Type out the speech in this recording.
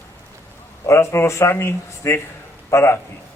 Oraz proboszczami z tych parafii.